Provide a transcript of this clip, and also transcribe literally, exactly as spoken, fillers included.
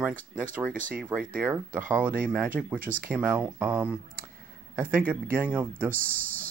Right next door, you can see right there, the Holiday Magic, which just came out, um, I think at the beginning of this.